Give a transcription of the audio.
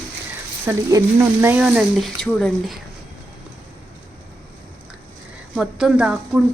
అసలు ఎన్ని ఉన్నాయోనండి చూడండి. మొత్తం దాక్కుంటూ.